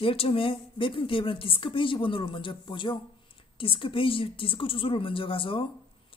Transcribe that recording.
제일 처음에 매핑 테이블은 디스크 페이지 번호를 먼저 보죠. 디스크 페이지, 디스크 주소를 먼저 가서.